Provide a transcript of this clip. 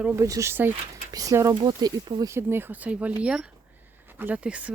Робить же ж цей після роботи і по вихідних оцей вольєр для тих свиней.